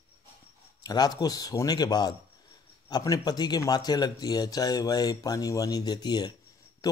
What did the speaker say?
रात को सोने के बाद अपने पति के माथे लगती है, चाय वाय पानी वानी देती है। तो।